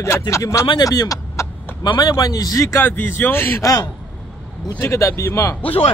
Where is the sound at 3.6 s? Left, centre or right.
Left.